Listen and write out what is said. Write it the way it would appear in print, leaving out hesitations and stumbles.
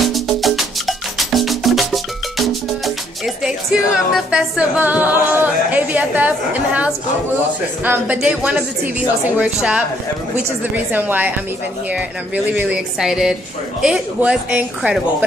It's day 2 of the festival, ABFF in the house, woo woo. But day 1 of the TV hosting workshop, which is the reason why I'm even here, and I'm really, really excited. It was incredible. But